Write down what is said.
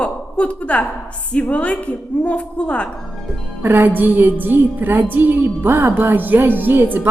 Кут-кудах, всі великі, мов кулак. Радіє дід, радіє й баба, яєць.